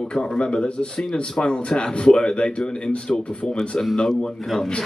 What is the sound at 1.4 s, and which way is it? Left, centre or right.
Speech, left.